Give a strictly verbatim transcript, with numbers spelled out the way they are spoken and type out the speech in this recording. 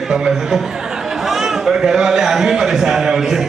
सकता हूँ वैसे तो, पर घर वाले आज भी परेशान है मुझसे।